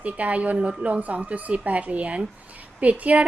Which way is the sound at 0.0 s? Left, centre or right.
Right.